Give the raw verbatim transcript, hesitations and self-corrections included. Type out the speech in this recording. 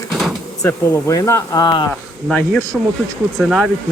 Це половина, а на гіршому точку це навіть.